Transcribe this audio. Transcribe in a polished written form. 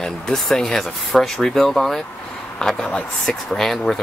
And this thing has a fresh rebuild on it. I've got like 6 grand worth of